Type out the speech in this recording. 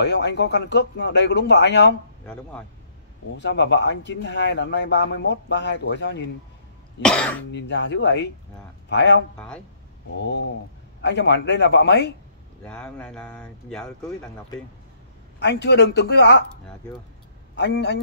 Không? Anh có căn cước đây có đúng vợ anh không? Dạ đúng rồi. Ủa sao mà vợ anh 92 là nay 31, 32 tuổi sao nhìn già dữ vậy? Dạ. Phải không? Phải. Ồ, anh cho hỏi đây là vợ mấy? Dạ, hôm nay là vợ cưới lần đầu tiên. Anh chưa từng cưới vợ? Dạ chưa. Anh.